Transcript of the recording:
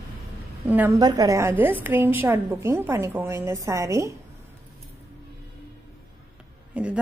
Number கிடையாது, screenshot booking பண்ணிக்கோங்க. இந்த சாரீ இதுதான்.